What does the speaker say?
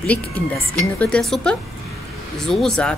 Blick in das Innere der Suppe. So sah